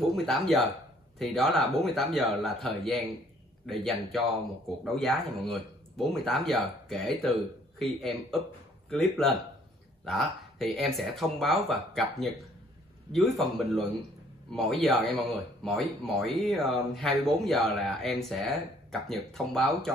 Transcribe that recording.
48 giờ thì đó là 48 giờ là thời gian để dành cho một cuộc đấu giá nha mọi người. 48 giờ kể từ khi em up clip lên. Đó, thì em sẽ thông báo và cập nhật dưới phần bình luận mỗi giờ nha mọi người. Mỗi 24 giờ là em sẽ cập nhật thông báo cho.